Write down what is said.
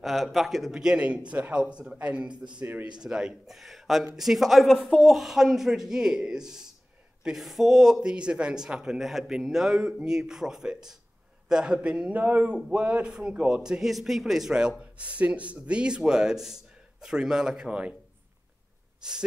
back at the beginning to help sort of end the series today. See, for over 400 years before these events happened, there had been no new prophet. There had been no word from God to his people Israel since these words through Malachi.